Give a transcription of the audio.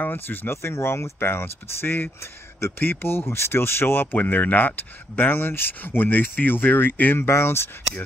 There's nothing wrong with balance, but see, the people who still show up when they're not balanced, when they feel very imbalanced,